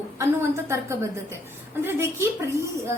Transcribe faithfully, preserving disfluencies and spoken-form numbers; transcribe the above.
ಅನ್ನುವಂಥ ತರ್ಕಬದ್ಧತೆ. ಅಂದ್ರೆ they keep re.